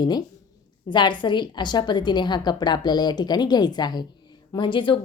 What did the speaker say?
जाडसर येईल अशा पद्धतीने हा कपडा आपल्याला या ठिकाणी घ्यायचा आहे. म्हणजे जो